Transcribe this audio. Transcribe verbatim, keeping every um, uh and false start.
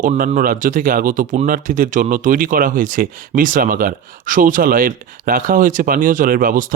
অন্যান্য রাজ্য থেকে আগত পুণ্যার্থীদের জন্য তৈরি করা হয়েছে বিশ্রামাগার, শৌচালয়ের রাখা হয়েছে পানীয় জলের ব্যবস্থা।